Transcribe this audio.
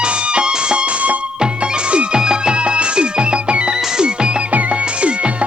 (no speech)